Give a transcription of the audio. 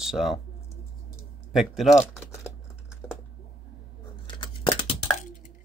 So picked it up.